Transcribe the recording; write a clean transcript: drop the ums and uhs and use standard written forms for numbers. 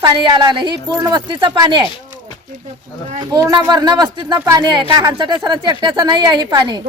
पाणी यायला लागलं. ही पूर्ण वस्तीचं पाणी आहे, पूर्ण वर्ण वस्तीतनं पाणी आहे. काय हंचटे सरांच्या एकट्याचं नाही आहे ही पाणी.